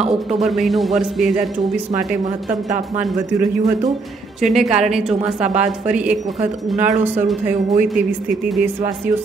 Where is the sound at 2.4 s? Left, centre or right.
Right.